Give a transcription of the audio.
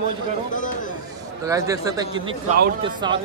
तो गाइस देख सकते हैं कितनी क्राउड के साथ।